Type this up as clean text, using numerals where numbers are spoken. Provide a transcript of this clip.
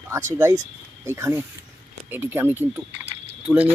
আছে গাইস এইখানে, এটিকে আমি কিন্তু তুলে নিয়ে।